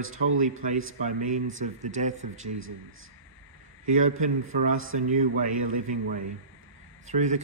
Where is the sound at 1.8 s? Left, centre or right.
Centre.